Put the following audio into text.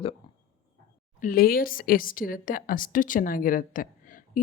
Layers ಎಷ್ಟಿರುತ್ತೆ ಅಷ್ಟು ಚೆನ್ನಾಗಿರುತ್ತೆ.